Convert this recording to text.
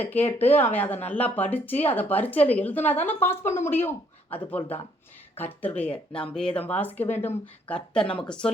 கேட்டு அவன் அதை நல்லா படித்து அதை பரீட்சையில் எழுதுனா தானே பாஸ் பண்ண முடியும். அதுபோல் தான் கர்த்தருடைய நாம் வேதம் வாசிக்க வேண்டும். கர்த்தர் நமக்கு.